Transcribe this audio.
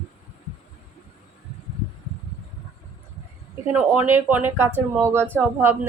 এখানে অনেক অনেক কাচের মগ আছে, অভাব।